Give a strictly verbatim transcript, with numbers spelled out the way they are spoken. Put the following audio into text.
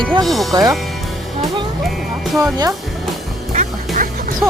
생각해 볼까요? 소원이요?